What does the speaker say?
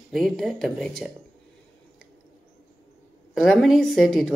Read the temperature. Ramani said it.